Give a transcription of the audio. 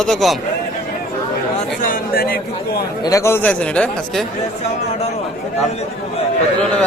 কত কম? এটা কত চাইছেন এটা আজকে? 17 হলে।